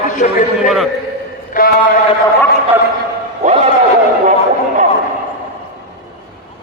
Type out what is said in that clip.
ঈদ মুবারক। কানা ইয়াতাফাক্কাদ ওয়ালাদাহু ওয়া উম্মাহু।